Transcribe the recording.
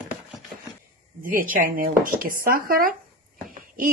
2 чайные ложки сахара. И